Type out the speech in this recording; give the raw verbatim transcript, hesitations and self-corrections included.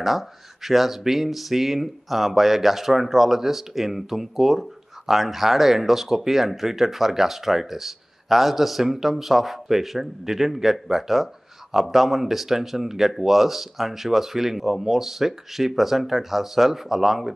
She has been seen uh, by a gastroenterologist in Tumkur and had an endoscopy and treated for gastritis. As the symptoms of patient didn't get better, abdomen distension get worse and she was feeling uh, more sick, she presented herself along with